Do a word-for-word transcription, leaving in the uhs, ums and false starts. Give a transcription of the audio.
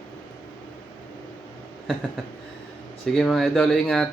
Sige mga idol, ingat.